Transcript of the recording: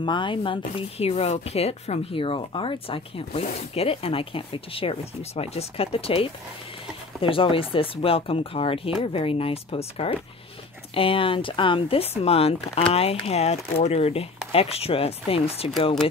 My monthly hero kit from Hero Arts. I can't wait to get it, and I can't wait to share it with you. So I just cut the tape. There's always this welcome card here, very nice postcard. And this month I had ordered extra things to go with.